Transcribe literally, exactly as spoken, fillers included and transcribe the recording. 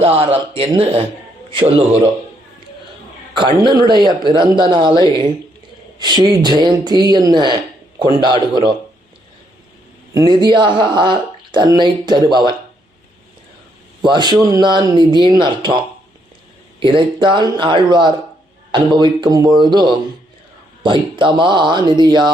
அவதாரம் என்று சொல்லுகிறோம். கண்ணனுடைய பிறந்த நாளை ஸ்ரீ ஜெயந்தி என்ன கொண்டாடுகிறோம். நிதியாக தன்னை தருபவன், வசுன்னா நிதின்னு அர்த்தம். இதைத்தான் ஆழ்வார் அனுபவிக்கும் பொழுது வைத்தமா நிதியா.